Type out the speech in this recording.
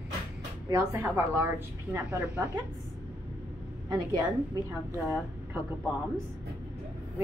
We also have our large peanut butter buckets. And again, we have the Cocoa Bombs. We